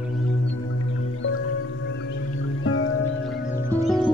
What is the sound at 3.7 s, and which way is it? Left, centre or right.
Music, centre.